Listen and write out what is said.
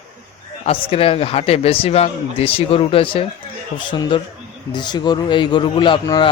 আজকের হাটে বেশিরভাগ দেশি গরু উঠেছে, খুব সুন্দর দেশি গরু। এই গরুগুলো আপনারা।